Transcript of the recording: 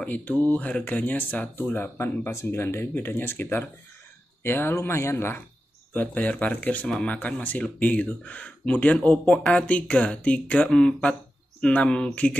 Itu harganya 1849, dari bedanya sekitar ya lumayan lah, buat bayar parkir sama makan masih lebih gitu. Kemudian Oppo A3 346 GB.